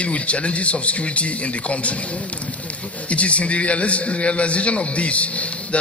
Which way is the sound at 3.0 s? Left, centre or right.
Left.